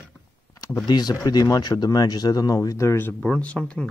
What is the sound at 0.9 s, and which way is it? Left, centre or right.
Speech, left.